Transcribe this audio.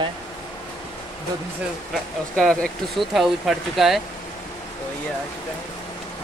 2 दिन से उसका एक तो शू था वो भी फट चुका है, तो ये आ चुका है।